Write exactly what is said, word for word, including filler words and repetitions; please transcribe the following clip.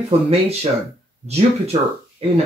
Information. Jupiter in.